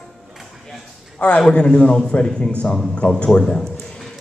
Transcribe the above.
All right, we're going to do an old Freddie King song called Toward Down.